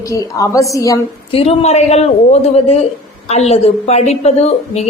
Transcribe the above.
அவசியம் திருமறைகள் ஓதுவது அல்லது படிப்பது மிக.